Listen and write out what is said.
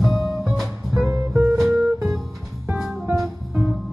(no speech)